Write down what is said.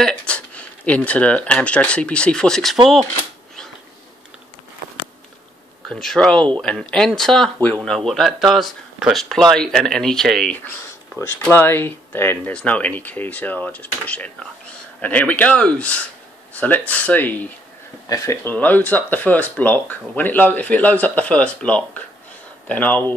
Into the Amstrad CPC 464. Control and enter. We all know what that does. Push play and any key. Push play, then there's no any key, so I'll just push enter. And here it goes. So let's see if it loads up the first block. If it loads up the first block, then I will